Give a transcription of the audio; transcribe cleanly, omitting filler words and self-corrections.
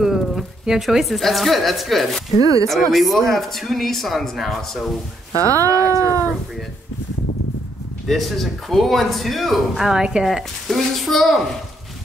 You have choices now. That's good, that's good. Ooh, this one looks sweet. We will have two Nissans now, so two flags are appropriate. This is a cool one too. I like it. Who's this from?